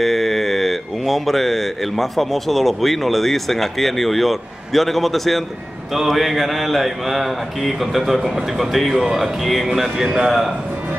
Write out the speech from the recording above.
Un hombre, el más famoso de los vinos, le dicen aquí en New York. Diony, ¿cómo te sientes? Todo bien, Canela, y más aquí contento de compartir contigo aquí en una tienda.